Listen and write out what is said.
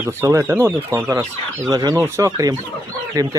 Досолити. Ну, одним словом, зараз зажену все, крім.